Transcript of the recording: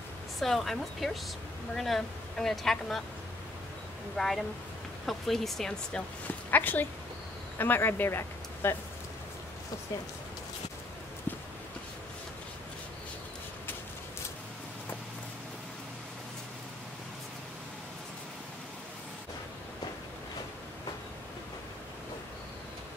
So I'm with Pierce. I'm gonna tack him up and ride him. Hopefully he stands still. Actually, I might ride bareback, but he'll stand.